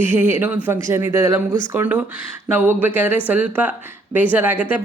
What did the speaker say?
ಏನೋ ಒಂದು ಫಂಕ್ಷನ್ ಇದೆ, ಅದೆಲ್ಲ ಮುಗಿಸ್ಕೊಂಡು ನಾವು ಹೋಗ್ಬೇಕಾದ್ರೆ ಸ್ವಲ್ಪ ಬೇಜಾರಾಗುತ್ತೆ.